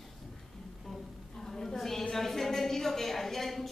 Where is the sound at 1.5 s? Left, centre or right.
Centre.